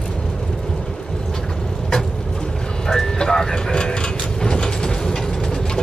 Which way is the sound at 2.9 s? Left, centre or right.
Centre.